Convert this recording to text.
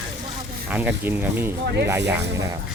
อาหารการกินก็มีหลายอย่างอยู่นะครับ